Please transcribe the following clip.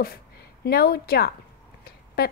No job. But